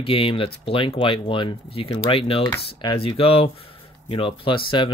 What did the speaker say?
Game that's blank white one. You can write notes as you go, you know, +7.